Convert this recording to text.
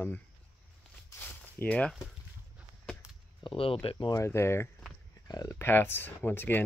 Yeah, a little bit more there. The paths, once again,